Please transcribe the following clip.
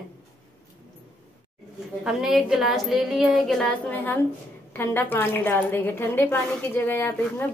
हमने एक गिलास ले लिया है। गिलास में हम ठंडा पानी डाल देंगे। ठंडे पानी की जगह आप इसमें